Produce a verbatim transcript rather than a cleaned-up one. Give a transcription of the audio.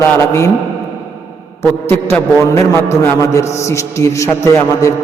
আলামিন প্রত্যেকটা বর্ণের মাধ্যমে আমাদের সৃষ্টির সাথে আমাদের।